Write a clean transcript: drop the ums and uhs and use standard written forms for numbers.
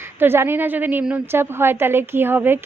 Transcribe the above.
তো জানি না যদি নিম্নচাপ হয় তাহলে কি হবে।